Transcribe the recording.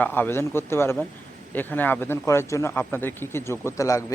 আবেদন করতে পারবেন। এখানে আবেদন করার জন্য আপনাদের কী কী যোগ্যতা লাগবে?